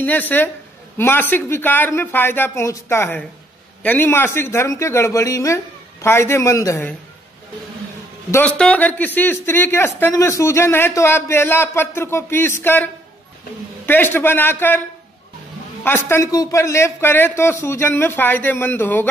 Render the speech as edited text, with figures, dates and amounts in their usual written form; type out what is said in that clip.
पीने से मासिक विकार में फायदा पहुंचता है, यानी मासिक धर्म के गड़बड़ी में फायदेमंद है। दोस्तों, अगर किसी स्त्री के स्तन में सूजन है तो आप बेला पत्र को पीसकर पेस्ट बनाकर स्तन के ऊपर लेप करें तो सूजन में फायदेमंद होगा।